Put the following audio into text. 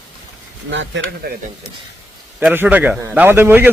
না, 1300 টাকা দাম। 1300 টাকা। দামাদামি হয়ে গেছে।